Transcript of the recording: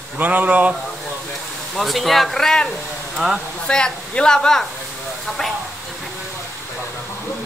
Gimana, bro? Mosinya keren. Hah? Set, gila bang. Capek.